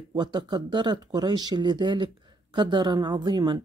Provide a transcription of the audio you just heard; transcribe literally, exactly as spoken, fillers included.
وتقدرت قريش لذلك قدرا عظيما.